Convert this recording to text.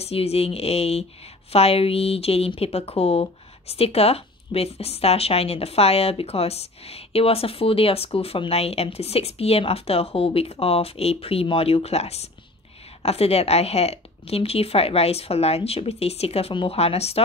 Using a fiery Jadine Paper Co. sticker with Starshine in the fire because it was a full day of school from 9 a.m. to 6 p.m. after a whole week of a pre-module class. After that, I had kimchi fried rice for lunch with a sticker from Ohana Store.